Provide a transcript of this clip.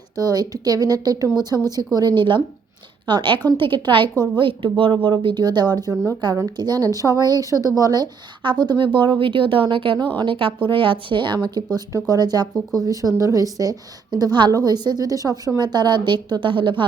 তো একটু ক্যাবিনেটটা একটু মুছামুছি করে নিলাম, কারণ এখন থেকে ট্রাই করব একটু বড় বড় ভিডিও দেওয়ার জন্য। কারণ কি জানেন, সবাই শুধু বলে আপু তুমি বড় ভিডিও দাও না কেন। অনেক আপুরাই আছে আমাকে প্রশ্ন করে যে আপু খুবই সুন্দর হয়েছে, কিন্তু ভালো হয়েছে, যদি সবসময় তারা দেখতো তাহলে ভালো।